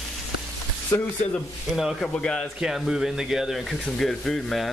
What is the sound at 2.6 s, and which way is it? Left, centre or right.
Speech, centre.